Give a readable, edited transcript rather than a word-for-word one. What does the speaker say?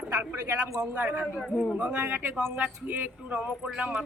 তারপরে গেলাম গঙ্গার ঘাটে। গঙ্গার ঘাটে গঙ্গা ছুঁয়ে একটু নম করলাম।